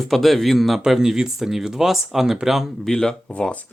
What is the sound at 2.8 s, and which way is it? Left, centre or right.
Speech, centre.